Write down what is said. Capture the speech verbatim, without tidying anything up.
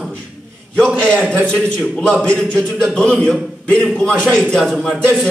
Yok eğer derseniz ki ula benim götümde donum yok, benim kumaşa ihtiyacım var derseniz.